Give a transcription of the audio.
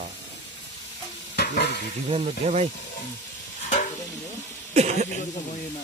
यो video बनाउनु दियो भाइ।